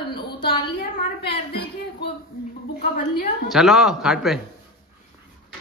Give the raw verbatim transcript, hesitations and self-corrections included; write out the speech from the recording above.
उतार लिया हमारे पैर देखे, कोई बुक्का भर लिया। चलो खाट पे।